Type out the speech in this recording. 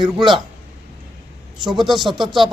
निरगुडा सोबतच सततचा.